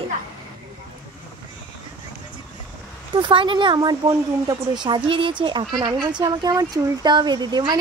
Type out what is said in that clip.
তো ফাইনালি আমার বোন রুমটা পুরো সাজিয়ে দিয়েছে। এখন আমি বলছি আমাকে আমার চুলটাও বেঁধে দে, মানে।